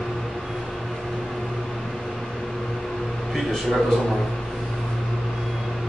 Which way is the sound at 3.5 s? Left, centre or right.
Centre.